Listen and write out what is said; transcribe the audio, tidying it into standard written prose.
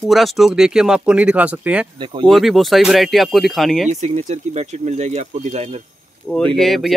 पूरा स्टॉक देखिए हम आपको नहीं दिखा सकते हैं, और भी बहुत सारी वैरायटी आपको दिखानी है। ये सिग्नेचर की बेडशीट मिल जाएगी आपको डिजाइनर। और ये भैया।